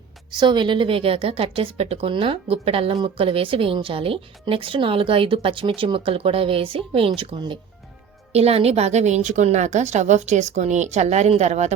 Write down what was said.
So వెల్లుల్లి వేగాక cut చేసి పెట్టుకున్న గుప్పెడు అల్లం ముక్కలు వేసి వేయించాలి. నెక్స్ట్ 4-5 పచ్చిమిర్చి ముక్కలు కూడా వేసి వేయించుకోండి. ఇలా అన్ని బాగా వేయించుకున్నాక స్టవ్ ఆఫ్ చేసుకొని చల్లారిన తర్వాత.